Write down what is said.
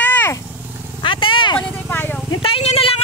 Ate! Hintayin nyo na lang.